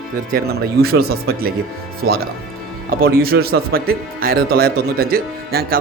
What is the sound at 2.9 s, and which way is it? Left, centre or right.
Speech, right.